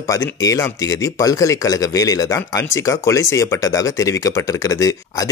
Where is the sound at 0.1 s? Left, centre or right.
Centre.